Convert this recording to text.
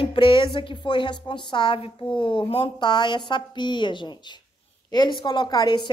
Empresa que foi responsável por montar essa pia, gente. Eles colocaram esse